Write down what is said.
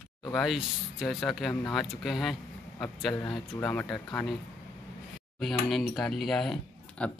तो गाइस जैसा कि हम नहा चुके हैं, अब चल रहे हैं चूड़ा मटर खाने। अभी हमने निकाल लिया है, अब।